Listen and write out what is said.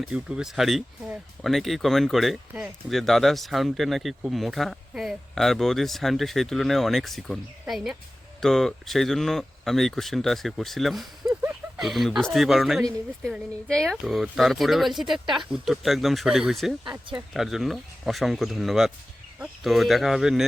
ইউটিউবে ছাড়ি, অনেকেই কমেন্ট করে যে দাদার সাউন্ডটা নাকি খুব মোটা আর বৌদির সাউন্ডটা সেই তুলনায় অনেক চিকন। তাই না? তো সেই জন্য আমি এই কোশ্চেনটা আজকে করছিলাম, তো তুমি বুঝতেই পারো নাই। বুঝতে পারিনি, যাই হোক। তো তারপরে বলছি তো একটা উত্তরটা একদম সঠিক হয়েছে। আচ্ছা, তার জন্য অসংখ্য ধন্যবাদ। তো দেখা হবে।